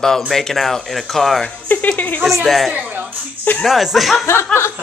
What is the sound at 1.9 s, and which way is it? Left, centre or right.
Speech, left.